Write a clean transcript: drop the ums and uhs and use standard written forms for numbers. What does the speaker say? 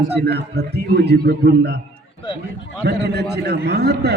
ಪ್ರತಿ ಒಂಜಿ ಗೊಬ್ಬುಲ್ಲ ಬತ್ತಿನಂಚಿನ ಮಾತ.